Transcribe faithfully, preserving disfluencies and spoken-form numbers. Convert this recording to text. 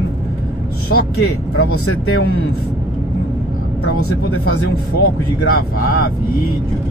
Só que para você ter um, para você poder fazer um foco de gravar vídeo.